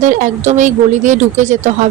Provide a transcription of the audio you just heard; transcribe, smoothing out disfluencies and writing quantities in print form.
একদম এই গলি দিয়ে ঢুকে যেতে হবে।